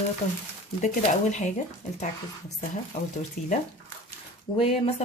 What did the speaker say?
طيب ده كده أول حاجة التاكوز نفسها أو التورتيلا. ومثلا.